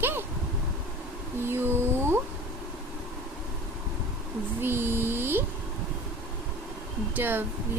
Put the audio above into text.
Okay, U, V, W.